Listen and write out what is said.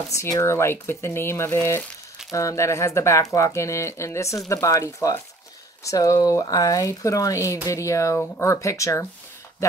Here, like with the name of it, that it has the BacLock in it, and this is the body cloth. So I put on a video or a picture that